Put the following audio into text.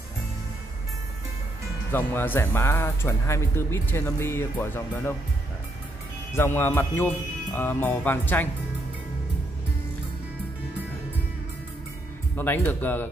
Dòng giải mã chuẩn 24 bit trên âm ly của dòng Denon. Dòng mặt nhôm màu vàng chanh. Nó đánh được.